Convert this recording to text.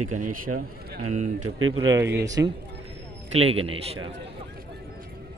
Ganesha, and people are using clay Ganesha.